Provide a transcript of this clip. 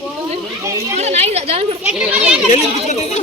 ಎಲ್ಲಿ?